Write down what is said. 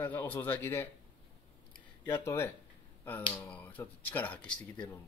なか遅咲きで、やっとね、ちょっと力発揮してきてるんで。